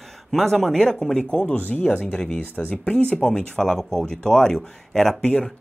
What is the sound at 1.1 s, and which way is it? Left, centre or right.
Speech, left.